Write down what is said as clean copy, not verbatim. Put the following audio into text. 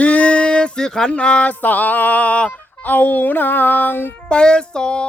สิขันอาสา เอานางไปสอ